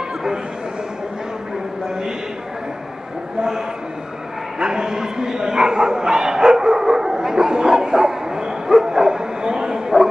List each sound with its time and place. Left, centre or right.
4.6 s bow-wow: right